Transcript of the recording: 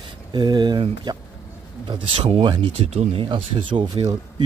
Ja, dat is gewoon niet te doen, hè. Als je zoveel